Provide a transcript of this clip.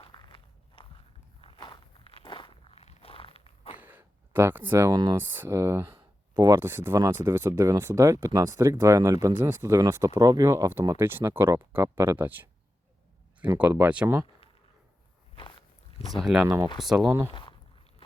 Так, це у нас по вартості 12 999, 15 рік, 2.0 бензин, 190 пробігу, автоматична коробка передач. VIN-код бачимо. Заглянемо по салону.